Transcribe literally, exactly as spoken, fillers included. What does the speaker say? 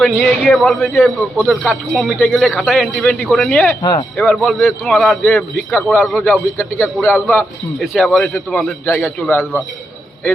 নিয়ে গিয়ে বলবে যে ওদের কাজকর্ম মিটে গেলে খাতায় এন্ট্রি ফেন্ট্রি করে নিয়ে হ্যাঁ। এবার বলবে তোমার আর যে ভিক্ষা করে আসো, যাও ভিক্ষা টিক্ষা করে আসবা, এসে আবার এসে তোমাদের জায়গায় চলে আসবা।